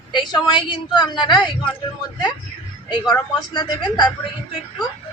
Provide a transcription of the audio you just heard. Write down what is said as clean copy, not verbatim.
এই সময় কিন্তু আপনারা এই ঘন্টের মধ্যে এই গরম মশলা দেবেন, তারপরে কিন্তু একটু